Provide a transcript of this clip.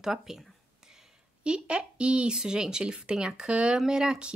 A pena. E é isso, gente. Ele tem a câmera aqui.